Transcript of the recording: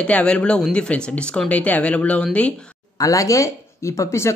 అయితే అవైలబుల్లో ఉంది ఫ్రెండ్స్, డిస్కౌంట్ అయితే అవైలబుల్లో ఉంది. అలాగే ఈ పప్పీస్.